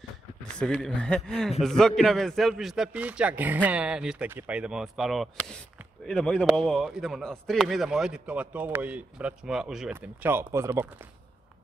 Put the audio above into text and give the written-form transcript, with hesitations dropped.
Da se vidim. Zoki nam je selfie štapićak. Ništa, ekipa, idemo stvarno. Idemo ovo, idemo na stream, idemo editovat ovo i braćo moja, uživajte mi. Ćao, pozdrav, bok.